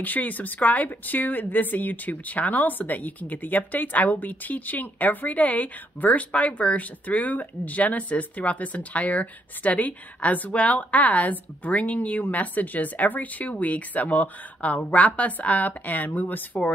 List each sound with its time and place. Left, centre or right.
0.0 s a woman's voice: left